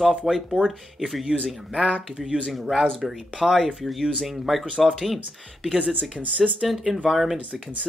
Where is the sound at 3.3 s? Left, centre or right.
Centre.